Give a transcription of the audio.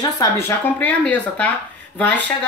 Já sabe, já comprei a mesa, tá? Vai chegar.